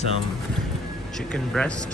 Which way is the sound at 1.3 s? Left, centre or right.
Centre.